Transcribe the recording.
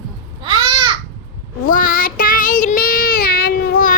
Watermelon.